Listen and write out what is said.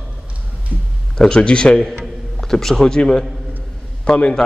Także dzisiaj, gdy przychodzimy, pamiętajmy.